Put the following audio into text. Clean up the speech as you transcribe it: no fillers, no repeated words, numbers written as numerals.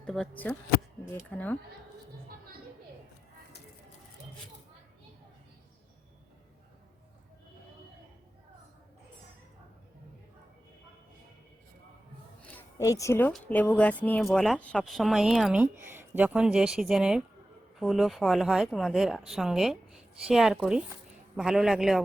দেখতে পাচ্ছ যে এখানেও এই ছিল লেবু গাছ নিয়ে বলা। সবসময়ই আমি যখন যে সিজনের ফুল ও ফল হয় তোমাদের সঙ্গে শেয়ার করি। ভালো লাগলে।